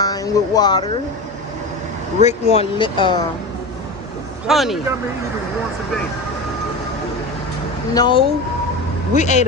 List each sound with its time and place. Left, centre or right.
0.0 s speech: centre
2.2 s speech: centre
4.5 s speech: centre
7.9 s speech: centre